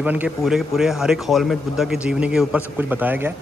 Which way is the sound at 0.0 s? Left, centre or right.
Centre.